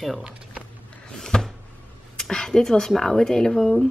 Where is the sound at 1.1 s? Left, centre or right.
Centre.